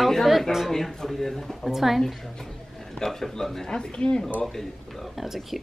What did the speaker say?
Outfit. That's fine. Ask him. That was a cute.